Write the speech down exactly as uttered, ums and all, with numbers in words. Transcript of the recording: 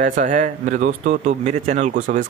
ऐसा है मेरे दोस्तों तो मेरे चैनल को सब्सक्राइब।